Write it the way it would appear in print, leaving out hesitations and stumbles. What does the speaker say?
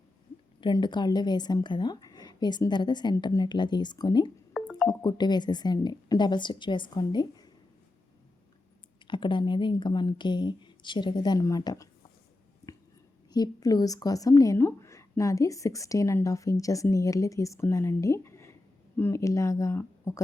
రెండు కాళ్ళు వేసాం కదా, వేసిన తర్వాత సెంటర్ నెట్లా తీసుకొని ఒక కుట్టు వేసేసేయండి. డబల్ స్టిచ్ వేసుకోండి. అక్కడ అనేది ఇంకా మనకి చిరగదనమాట. హిప్ లూజ్ కోసం నేను నాది 16.5 ఇంచెస్ నియర్లీ తీసుకున్నానండి. ఇలాగా ఒక.